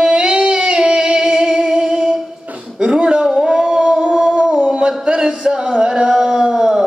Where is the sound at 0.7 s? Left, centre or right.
Right.